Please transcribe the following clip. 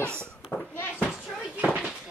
Yeah, she's Troy Jr.